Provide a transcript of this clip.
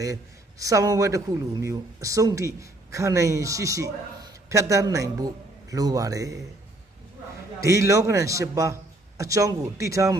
စာမေးပွဲတစ်ခုလိုမျိုးအဆုံးထိခံနိုင်ရည်ရှိရှိဖြတ်သန်းနိုင်ဖို့လိုပါတယ်။ဒီလောကဓံ၈ပါးအကြောင်းကိုသိထား။